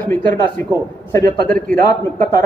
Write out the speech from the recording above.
करना सीखो। शब कदर की रात में कता।